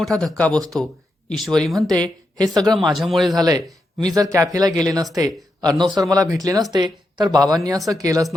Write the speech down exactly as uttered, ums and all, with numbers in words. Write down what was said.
मोठा धक्का बसतो. ईश्वरी म्हणते, हे सगळं माझ्यामुळे झालंय. मी जर कॅफेला गेले नसते, अर्णव सर मला भेटले नसते, तर बाबांनी असं केलंच.